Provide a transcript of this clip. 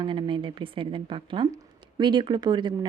வாங்க நம்ம இதை எப்படி செய்கிறதுன்னு பார்க்கலாம். வீடியோக்குள்ளே போகிறதுக்கு முன்னாடி.